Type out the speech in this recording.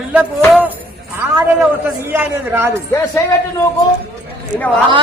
ఇళ్లకు ఆడదే వస్తుంది, ఈ అనేది రాదు. చేయబెట్టు నువ్వు. వినవా?